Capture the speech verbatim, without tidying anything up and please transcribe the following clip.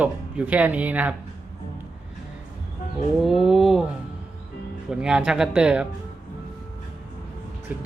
บอยู่แค่นี้นะครับ โอ้ ผลงานช่างคัตเตอร์ครับ สุด